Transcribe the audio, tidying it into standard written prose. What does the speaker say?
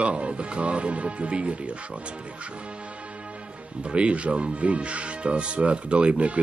Galda kāru un rupju vīriešu acu priekšā. Brīžam viņš tā svētku dalībnieku.